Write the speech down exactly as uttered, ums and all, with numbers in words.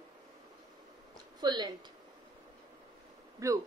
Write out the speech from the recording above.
Full length blue.